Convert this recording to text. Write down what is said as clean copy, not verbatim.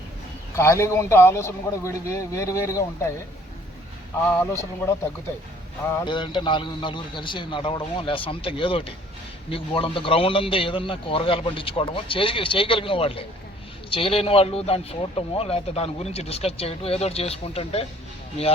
ఖాళీగా ఉంటే ఆలోచనలు కూడా వేరు వేరుగా ఉంటాయి. ఆ ఆలోచనలు కూడా తగ్గుతాయి. లేదంటే నలుగురు కలిసి నడవడము లేదా సంథింగ్ ఏదో ఒకటి. మీకు బోడంత గ్రౌండ్ ఉంది, ఏదన్నా కూరగాయలు పండించుకోవడము చేయగలిగిన వాళ్ళే. చేయలేని వాళ్ళు దాన్ని చూడటము లేకపోతే దాని గురించి డిస్కస్ చేయటం ఏదో ఒకటి చేసుకుంటుంటే మీ.